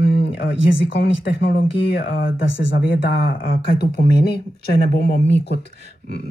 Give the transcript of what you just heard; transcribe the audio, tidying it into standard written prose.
jezikovnih tehnologij, da se zaveda, kaj to pomeni, če ne bomo mi kot